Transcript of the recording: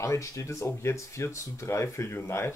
Damit steht es auch jetzt 4:3 für United.